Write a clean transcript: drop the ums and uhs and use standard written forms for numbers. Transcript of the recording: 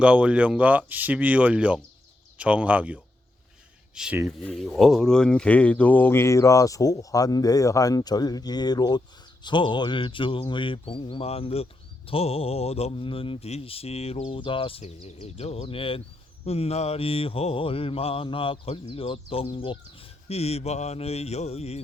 월령가 12월령 정하교. 12월은 개동이라 소한대한 절기로 설중의 복만득 덧없는 빛이로다. 세전엔 날이 얼마나 걸렸던고 입안의 여인.